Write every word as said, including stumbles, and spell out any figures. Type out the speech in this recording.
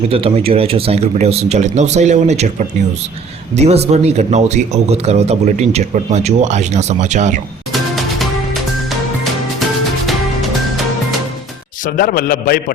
મિત્રો, તમે જોઈ રહ્યા છો સાંઈ ગ્રુપ મીડિયા સંચાલિત નવસારી લાઈવ અને ઝટપટ ન્યૂઝ. દિવસભરની ઘટનાઓથી અવગત કરાવતા બુલેટિન ઝટપટમાં જુઓ આજના સમાચાર. સરદાર વલ્લભભાઈ.